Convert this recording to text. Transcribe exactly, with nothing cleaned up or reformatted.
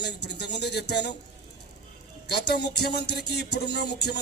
ఇప్పుడు ఇంతకుముందే చెప్పాను, గత ముఖ్యమంత్రికి ఇప్పుడున్న ముఖ్యమంత్రి.